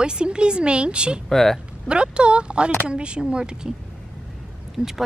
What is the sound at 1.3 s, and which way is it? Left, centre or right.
Speech, centre.